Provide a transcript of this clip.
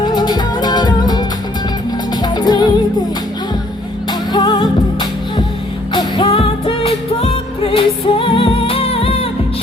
Радіти, кохати, кохати попри все.